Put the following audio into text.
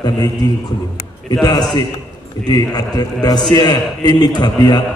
Na medi nkonim. Meda ase, mede adaseɛ a ɛnni kabea.